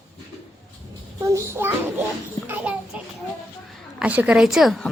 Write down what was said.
असं करायचं.